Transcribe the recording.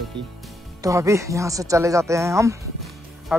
तो अभी यहाँ से चले जाते हैं हम।